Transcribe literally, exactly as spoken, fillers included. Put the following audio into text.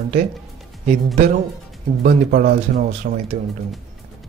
అంటే ఇద్దరు ఇబ్బంది పడాల్సిన అవసరం అయితే ఉంటుంది.